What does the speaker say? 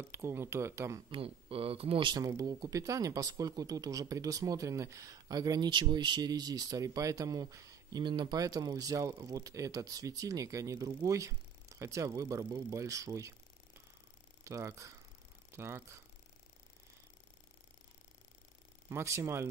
Какому-то там, ну, к мощному блоку питания, поскольку тут уже предусмотрены ограничивающие резисторы. Именно поэтому взял вот этот светильник, а не другой, хотя выбор был большой. Так. Максимально.